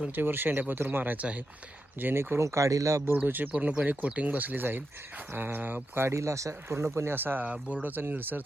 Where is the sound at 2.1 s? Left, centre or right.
Right.